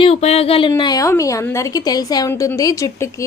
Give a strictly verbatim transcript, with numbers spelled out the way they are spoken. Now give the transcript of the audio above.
ఉపయోగాలు ఉన్నాయో మీ అందరికీ తెలిసే ఉంటుంది జుట్టుకి.